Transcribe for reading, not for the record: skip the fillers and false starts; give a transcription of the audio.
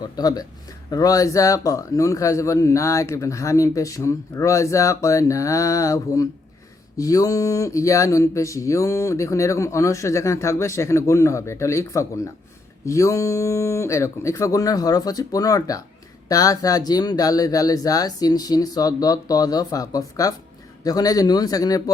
করতে হবে। রজাক নুন খাজবন না এক হামিম পেশ হুম, রজাক না হুম। ইউং ইয়া নুন পেশ ইউং, দেখুন এরকম অনস্য যেখানে থাকবে সেখানে গুণ্য হবে, এটা হলো ইকফা গুন্না। ইউং এরকম ইকফা গুন্নার হরফ হচ্ছে 15টা। তা সা জিম দাল জাল জা সিন শিন স দ ত দ ফা কফ কাফ। যখন এই যে নুন সাকিনের পর।